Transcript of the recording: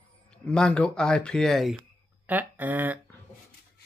Mango IPA.